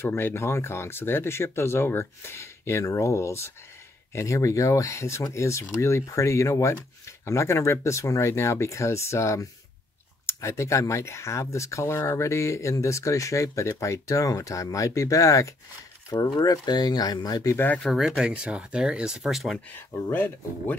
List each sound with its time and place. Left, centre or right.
0.0 s speech: left
16.1 s speech: left
17.9 s speech: centre
20.1 s speech: left